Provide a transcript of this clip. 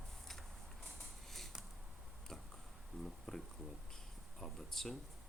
Так, наприклад, АБЦ.